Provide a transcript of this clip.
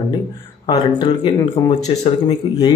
అండి. ఆ రెంటల్కి ఇన్కమ్ వచ్చేసరికి మీకు.